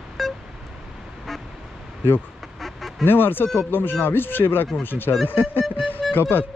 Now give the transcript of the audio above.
Yok. Ne varsa toplamışsın abi. Hiçbir şey bırakmamışsın içeride. Kapat.